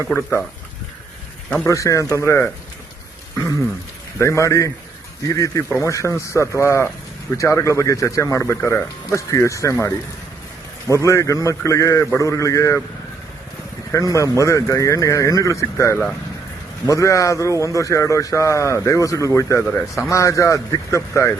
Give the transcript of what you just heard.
ಕೊಡುತ್ತಾ ನಮ್ಮ ಪ್ರಶ್ನೆ ಅಂತಂದ್ರೆ, ದಯಮಾಡಿ ಈ ರೀತಿ ಪ್ರಮೋಷನ್ಸ್ ಅಥವಾ ವಿಚಾರಗಳ ಬಗ್ಗೆ ಚರ್ಚೆ ಮಾಡ್ಬೇಕಾದ್ರೆ ಆದಷ್ಟು ಯೋಚನೆ ಮಾಡಿ. ಮೊದಲೇ ಗಂಡ್ಮಕ್ಳಿಗೆ, ಬಡವರುಗಳಿಗೆ ಹೆಣ್ಣುಗಳು ಸಿಗ್ತಾ ಇಲ್ಲ. ಮದುವೆ ಆದರೂ ಒಂದು ವರ್ಷ, 2 ವರ್ಷ ಡೈವರ್ಸ್ಗಳಿಗೆ ಹೋಗ್ತಾ ಇದ್ದಾರೆ. ಸಮಾಜ ದಿಕ್ ತಪ್ತಾ ಇದೆ.